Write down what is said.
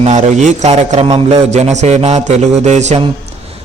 ఈ కార్యక్రమంలో జనసేన, తెలుగుదేశం.